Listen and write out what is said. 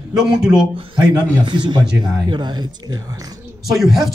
Lo muntu lo, hayi, nami ngiyafisa ukuba njengaye. Right. So you have.